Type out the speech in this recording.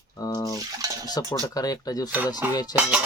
Support करा. एकटा जीव सदाशिव या चॅनलला.